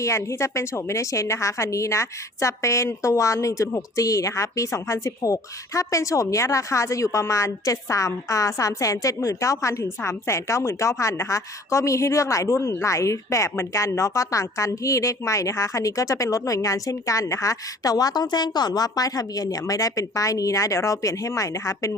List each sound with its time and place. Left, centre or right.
0.0 s a woman's voice: left